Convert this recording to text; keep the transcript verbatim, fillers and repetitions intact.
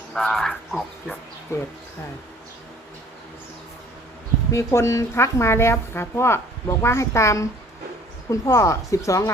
นาหกเจ็ด เจ็ดค่ะ มีคนทักมาแล้วค่ะพ่อบอกว่าให้ตามคุณพ่อสิบสอง